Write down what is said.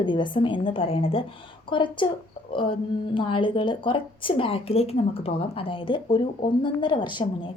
ദിവസം എന്ന് പറയണത് കുറച്ച് നാളുകൾ കുറച്ച് ബാക്കിലേക്ക് നമുക്ക് പോകാം. അതായത് ഒരു 1.5 വർഷം മുന്നേ.